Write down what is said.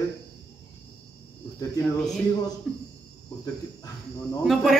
Usted tiene dos hijos. Usted no. No, por